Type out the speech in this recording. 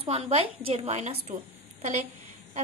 One by z minus two। তাহলে।